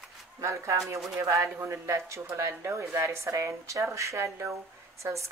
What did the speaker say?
መልካም የቡሄ በዓል ይሁንላችሁ እላለሁ። የዛሬ ስራዬን ጨርሻለሁ።